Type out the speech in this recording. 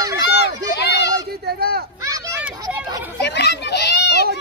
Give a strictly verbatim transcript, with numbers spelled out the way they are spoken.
जीतेगा भाई जीतेगा।